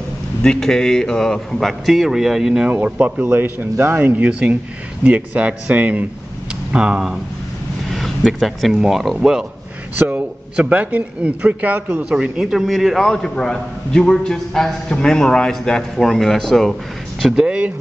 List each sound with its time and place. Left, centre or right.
0.4 s a man's voice: centre
2.7 s a man's voice: centre
3.3 s a man's voice: right
6.7 s speech: centre
8.2 s a man's voice: centre
9.9 s a man's voice: right
12.0 s a man's voice: centre
17.5 s a sound: centre